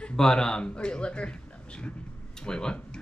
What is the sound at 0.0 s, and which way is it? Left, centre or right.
A man's voice, centre.